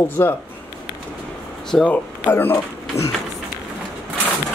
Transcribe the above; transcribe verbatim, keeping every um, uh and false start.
Holds up. So I don't know.